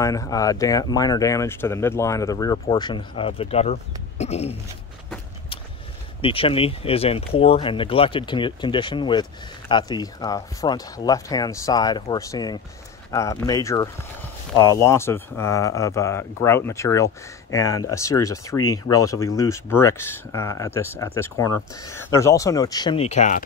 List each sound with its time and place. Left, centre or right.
0.0 s speech: centre
6.2 s speech: centre